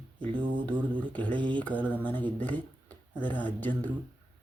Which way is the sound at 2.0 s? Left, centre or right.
Centre.